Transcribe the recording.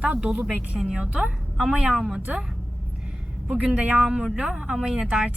Daha dolu bekleniyordu ama yağmadı. Bugün de yağmurlu ama yine de artık.